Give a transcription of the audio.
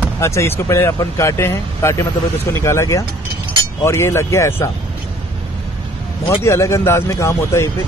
अच्छा, इसको पहले अपन काटे हैं, काटे मतलब इसको निकाला गया और ये लग गया ऐसा। बहुत ही अलग अंदाज में काम होता है।